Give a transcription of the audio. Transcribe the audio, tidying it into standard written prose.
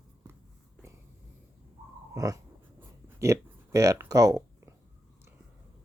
7 8 9